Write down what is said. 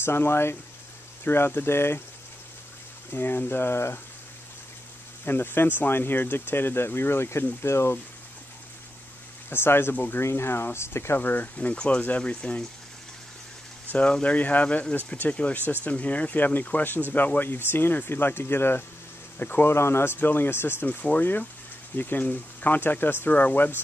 Sunlight throughout the day, and the fence line here dictated that we really couldn't build a sizable greenhouse to cover and enclose everything. So there you have it, this particular system here. If you have any questions about what you've seen, or if you'd like to get a quote on us building a system for you, you can contact us through our website.